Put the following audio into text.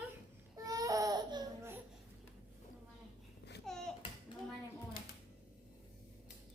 Nó mai em ô này.